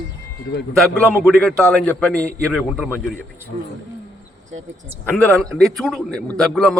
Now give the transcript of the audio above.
దగ్గులమ్మ గుడి కట్టాలని చెప్పని 20 గుంటలు మంజూరు చేపించారు. అందరూ అంటే చూడు, దగ్గులమ్మ.